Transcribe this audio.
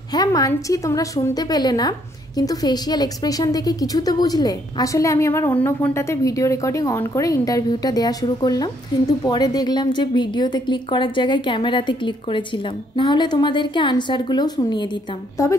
হ্যাঁ মানছি তোমরা শুনতে পেলে না, কিন্তু ফেসিয়াল এক্সপ্রেশন দেখে কিছু তো বুঝলে। আসলে আমি আমার অন্য ফোনটাতে video recording on করে ইন্টারভিউটা দেওয়া শুরু করলাম, কিন্তু পরে দেখলাম যে ভিডিওতে ক্লিক করার জায়গায় ক্যামেরাতে ক্লিক করেছিলাম, নাহলে তোমাদেরকে আনসারগুলোও শুনিয়ে দিতাম। তবে